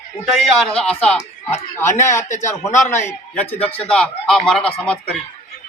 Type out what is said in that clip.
कुठेही असा अन्याय अत्याचार होणार नाही याची दक्षता हा मराठा समाज करेल.